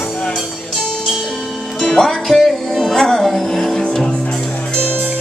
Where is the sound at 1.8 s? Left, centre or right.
Centre.